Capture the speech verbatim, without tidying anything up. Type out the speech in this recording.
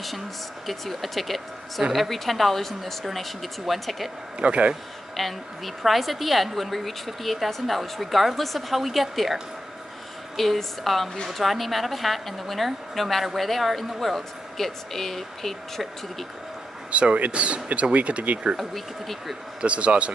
Gets you a ticket. So Mm-hmm. every ten dollars in this donation gets you one ticket. Okay. And the prize at the end, when we reach fifty-eight thousand dollars, regardless of how we get there, is um, we will draw a name out of a hat, and the winner, no matter where they are in the world, gets a paid trip to the Geek Group. So it's, it's a week at the Geek Group. A week at the Geek Group. This is awesome.